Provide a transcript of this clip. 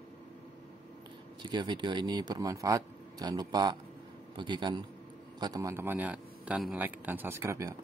Jika video ini bermanfaat, jangan lupa bagikan ke teman-teman ya, dan like dan subscribe ya.